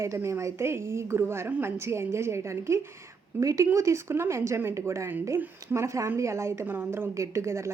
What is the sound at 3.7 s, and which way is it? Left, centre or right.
A woman's voice, right.